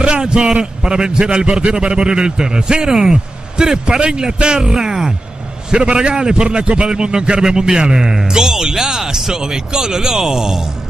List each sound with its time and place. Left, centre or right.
0.0 s a man's voice: right